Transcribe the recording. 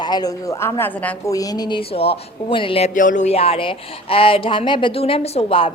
အဲ့လိုဆိုအာမနာစတန်ကိုရင်းနီးနီးဆိုတော့ပွင့်ပွင့်လင်းလင်းပြောလို့ရတယ်အဲဒါမဲ့ဘယ်သူနဲ့မဆိုပါ။